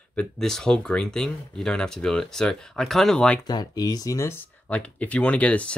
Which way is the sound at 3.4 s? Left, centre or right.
Left.